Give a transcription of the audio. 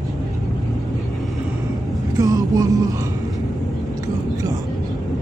تعب والله، تعب تعب.